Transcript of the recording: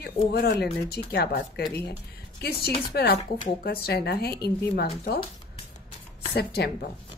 Overall energy क्या बात कर रही है, किस चीज पर आपको फोकस रहना है in the month of September.